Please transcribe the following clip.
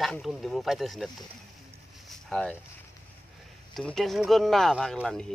টান টুন দিমু পাইতেছি না তো। হ্যাঁ, তুমি টেনশন করো না পাগলা নিহি।